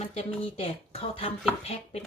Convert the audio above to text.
มันจะมีแต่เขาทำเป็นแพ็คเป็น